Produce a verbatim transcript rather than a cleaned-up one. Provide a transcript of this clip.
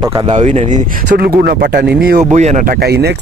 Toka thao nne nini. So tulikuwa unapata nini, huyo boy anataka in.